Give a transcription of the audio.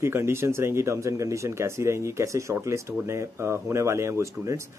की कंडीशंस रहेंगी, terms and condition कैसी रहेंगी, कैसे शॉर्टलिस्ट होने वाले हैं वो स्टूडेंट्स।